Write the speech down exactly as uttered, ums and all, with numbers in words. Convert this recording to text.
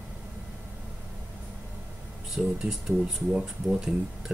So this tools works both in